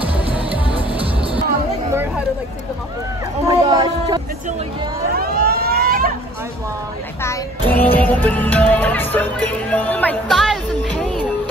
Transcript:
I like learn how to like take them off. Oh my gosh. Until like Bye vlog. Bye bye. My thigh is in pain.